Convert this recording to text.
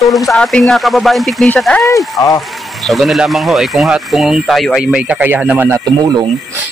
Tulong sa ating kababayan technician. Ay! Oh, so ganun lamang ho, eh, kung tayo ay may kakayahan naman na tumulong.